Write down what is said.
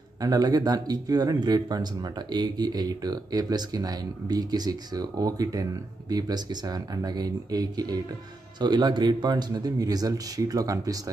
And అలాగే దాని equivalent grade points అనమాట. ఏకి 8, ఏ ప్లస్కి 9, బీకి 6, ఓకి 10, బీ ప్లస్కి 7 అండ్ అగైన్ ఏకి 8. సో ఇలా గ్రేడ్ పాయింట్స్ అనేది మీ రిజల్ట్ షీట్లో కనిపిస్తాయి.